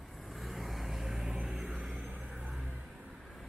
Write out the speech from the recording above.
(no speech)